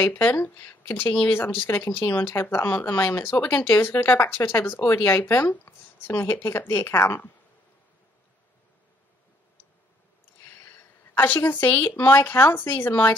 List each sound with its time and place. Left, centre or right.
0.0 s speech: left
11.1 s speech: left